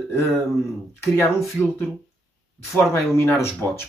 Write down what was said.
criar um filtro de forma a eliminar os bots.